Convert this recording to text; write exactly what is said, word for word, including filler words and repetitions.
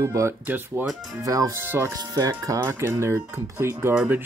But guess what? Valve sucks fat cock and they're complete garbage.